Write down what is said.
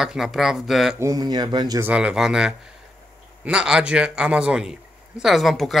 Tak naprawdę u mnie będzie zalewane na Adzie Amazonii. Zaraz Wam pokażę.